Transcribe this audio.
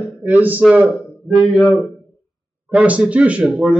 Is the Constitution or